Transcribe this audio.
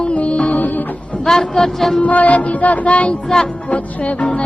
Mi warkocze moje i do tańca potrzebne.